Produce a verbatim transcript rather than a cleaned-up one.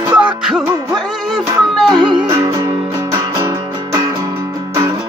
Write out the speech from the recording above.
Walk away from me.